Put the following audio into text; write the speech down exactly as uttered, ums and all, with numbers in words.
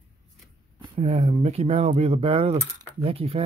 And Mickey Mantle will be the batter. The Yankee fan.